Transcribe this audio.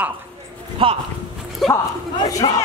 Hop, hop, hop, hop.